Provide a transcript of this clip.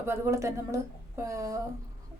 അപ്പോൾ അതുപോലെ തന്നെ നമ്മൾ.